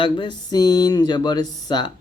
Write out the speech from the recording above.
লাগবে সিন জবর সা।